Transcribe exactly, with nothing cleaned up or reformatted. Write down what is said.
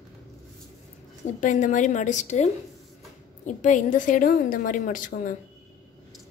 இப்போ இந்த மாதிரி மடிச்சுட்டு இப்போ இந்த சைடும் இந்த மாதிரி மடிச்சுக்கோங்க.